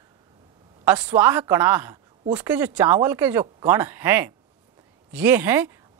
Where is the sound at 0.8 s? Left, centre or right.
Centre.